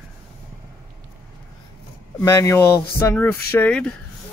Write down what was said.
Manual sunroof shade.